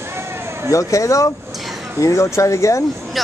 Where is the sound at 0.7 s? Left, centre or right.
Left.